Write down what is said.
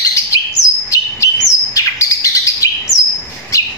(no speech)